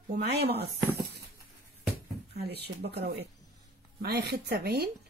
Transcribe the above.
ومعايا مقص، معلش البكرة وقعت. معايا خيط 70.